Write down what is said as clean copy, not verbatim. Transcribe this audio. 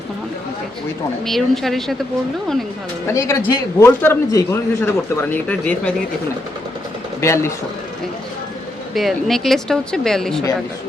অনেক। ওয়েট অনেক। মেরুন শাড়ির সাথে পরলেও অনেক ভালো লাগে। মানে এখানে যে গোল্ড তো আপনি যে কোনো কিছুর সাথে করতে পারেন, এটা ড্রেস ম্যাচিং এর কিছু নাই। 4200। নেকলেসটা হচ্ছে 4200 টাকা। 4200।